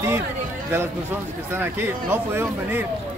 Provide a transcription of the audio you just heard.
De las personas que están aquí, no pudieron venir.